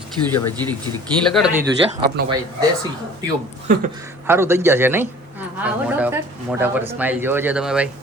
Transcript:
થયું છે ભાઈ, જીરીક જીરીક ઘી લગાડી દીધું છે. આપણો ભાઈ દેશી ટ્યુબ સારું થઈ ગયા છે નહીં? હા, મોઢા પર સ્માઈલ જોવો છે તમે ભાઈ.